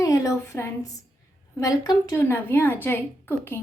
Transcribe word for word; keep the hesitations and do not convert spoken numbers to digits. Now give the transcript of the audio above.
Hello friends, welcome to Navya Ajay Cooking.